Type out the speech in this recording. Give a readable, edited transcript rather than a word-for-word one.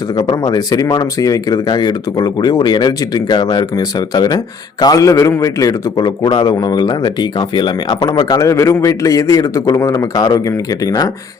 அதுக்கப்புறம் அதை செரிமானம் செய்ய வைக்கிறதுக்காக எடுத்துக்கொள்ளக்கூடிய ஒரு எனர்ஜி ட்ரிங்காக தான் இருக்குமே தவிர காலையில் வெறும் வயிற்றில் எடுத்துக்கொள்ளக்கூடாத உணவுகள் தான் இந்த டீ, காஃபி எல்லாமே. அப்போ நம்ம காலையில் வெறும் வயிற்றில் எது எடுத்துக்கொள்ளும்போது நமக்கு ஆரோக்கியம்னு கேட்டிங்கன்னா,